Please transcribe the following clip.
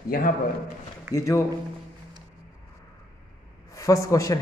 यहाँ पर ये जो फर्स्ट क्वेश्चन।